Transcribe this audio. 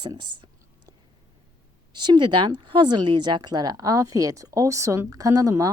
Şimdiden hazırlayacaklara afiyet olsun. Kanalıma